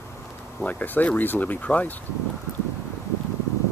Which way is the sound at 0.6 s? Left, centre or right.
Left.